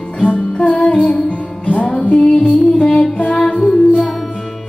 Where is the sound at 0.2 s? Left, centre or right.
Left.